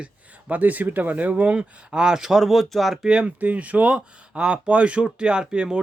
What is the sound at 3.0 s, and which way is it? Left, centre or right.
Speech, right.